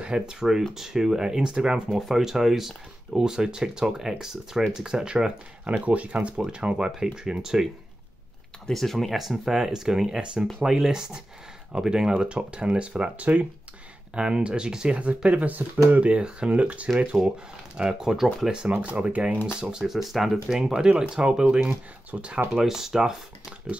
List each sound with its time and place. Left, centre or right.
0.0 s speech: centre
1.9 s speech: centre
8.6 s speech: centre; by 16.0 s right
16.0 s speech: right
17.7 s speech: centre
18.8 s speech: right
19.6 s speech: centre
20.5 s speech: centre
22.5 s speech: centre